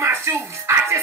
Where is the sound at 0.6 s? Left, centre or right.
Right.